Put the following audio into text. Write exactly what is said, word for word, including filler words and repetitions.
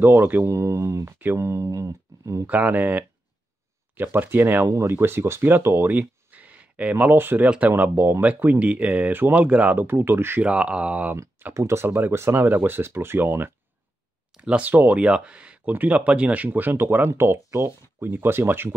D'oro, che è un, che è un, un cane che appartiene a uno di questi cospiratori, eh, ma l'osso in realtà è una bomba e quindi eh, suo malgrado Pluto riuscirà a, appunto a salvare questa nave da questa esplosione. La storia continua a pagina cinquecentoquarantotto, quindi qua siamo a